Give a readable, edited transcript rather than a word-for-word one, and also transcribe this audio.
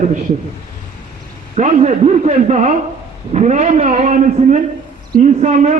Vermiştir. Gazze bir kez daha Firavun ve avanesinin insanlığı